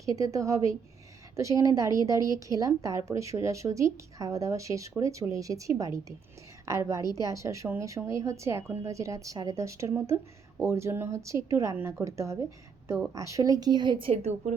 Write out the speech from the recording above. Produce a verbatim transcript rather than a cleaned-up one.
খেতে তো হবেই। তো সেখানে দাঁড়িয়ে দাঁড়িয়ে খেলাম, তারপরে সোজাসুজি খাওয়া দাওয়া শেষ করে চলে এসেছি বাড়িতে। আর বাড়িতে আসার সঙ্গে সঙ্গেই হচ্ছে এখন বাজে রাত সাড়ে দশটার মতন, ওর জন্য হচ্ছে একটু রান্না করতে হবে। তো আসলে কি হয়েছে, দুপুর।